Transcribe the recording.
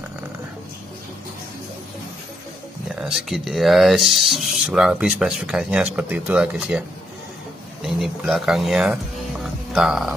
Ya, sedikit ya, kurang lebih spesifikasinya seperti itu lah guys ya. Nah, ini belakangnya mantap.